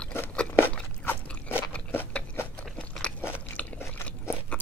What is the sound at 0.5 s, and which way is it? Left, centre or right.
Crunch, left.